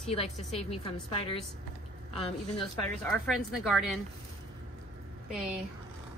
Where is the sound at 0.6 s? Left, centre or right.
Centre.